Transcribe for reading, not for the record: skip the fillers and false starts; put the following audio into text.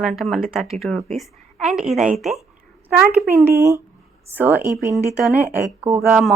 అంటే మళ్ళీ 32 rupees. And ఇదైతే రాగి పిండి. సో ఈ పిండితోనే ఎక్కువగా.